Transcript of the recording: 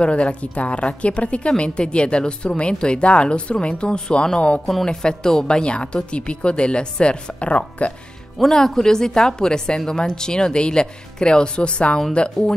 Della chitarra, che praticamente diede allo strumento e dà allo strumento un suono con un effetto bagnato tipico del surf rock. Una curiosità, pur essendo mancino, Dale creò il suo sound.